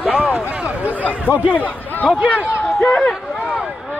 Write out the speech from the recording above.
Go get it. Go get it. Get it.